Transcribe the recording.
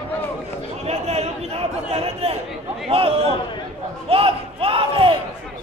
Muove Andrea, non guida la portare Andrea! Muove! Muove! Muove!